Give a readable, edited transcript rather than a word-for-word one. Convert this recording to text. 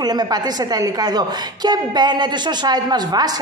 Λέμε πατήστε τα υλικά εδώ και μπαίνετε στο site μας. Βάση.